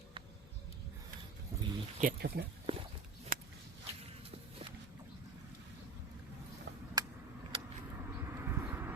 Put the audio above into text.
V7ครับนะ